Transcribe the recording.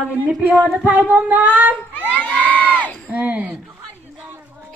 Mipi ho na thao nom nam?